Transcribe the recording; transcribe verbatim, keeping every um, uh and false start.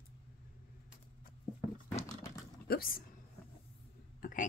Oops. Okay.